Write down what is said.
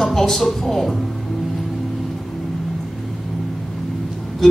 Apostle Paul.